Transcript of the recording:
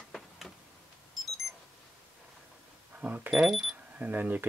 Okay, and then you could